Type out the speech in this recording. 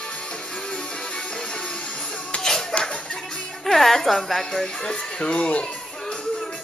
Her hat's on backwards. It's cool.